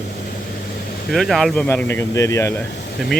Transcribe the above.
இது வச்சு ஆல்பம் இருக்கு நினைக்கிறேன் இந்த ஏரியாவில். இந்த மீன்.